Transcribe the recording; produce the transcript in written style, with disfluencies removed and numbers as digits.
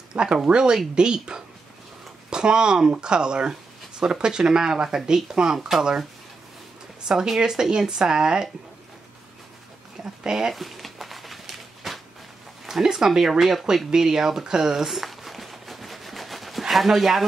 Like a really deep plum color. Sort of put you in mind of like a deep plum color. So here's the inside. Got that. And it's going to be a real quick video because I know you all